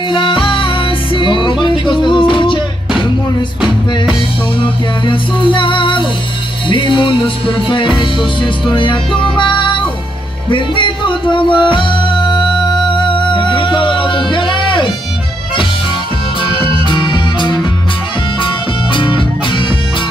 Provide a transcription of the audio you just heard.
Los románticos que se escuchen. El mundo es perfecto, lo que había soñado. Mi mundo es perfecto si estoy a tu lado. Bendito tu amor. El grito de las mujeres.